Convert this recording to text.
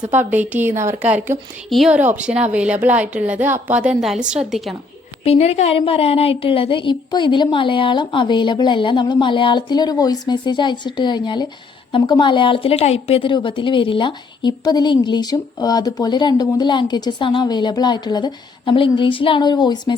Update ചെയ്യുന്നവർക്കായിരിക്കും ഈ ഒരു option available ആയിട്ടുള്ളത്. അപ്പോൾ അതെന്തായാലും ശ്രദ്ധിക്കണം. പിന്നെ ഒരു കാര്യം പറയാനായിട്ടുള്ളത്, ഇപ്പോൾ ഇതിൽ മലയാളം അവൈലബിൾ അല്ല. നമ്മൾ മലയാളത്തിലൊരു വോയിസ് മെസ്സേജ് അയച്ചിട്ട് കഴിഞ്ഞാൽ നമുക്ക് മലയാളത്തിൽ ടൈപ്പ് ചെയ്ത രൂപത്തിൽ വരില്ല. ഇപ്പോൾ ഇതിൽ ഇംഗ്ലീഷും അതുപോലെ 2-3 ലാംഗ്വേജസ് ആണ് അവൈലബിൾ ആയിട്ടുള്ളത്. നമ്മൾ ഇംഗ്ലീഷിലാണ് ഒരു വോയിസ്